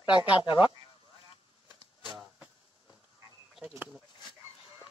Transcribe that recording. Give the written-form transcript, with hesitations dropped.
Rau cam cà rốt.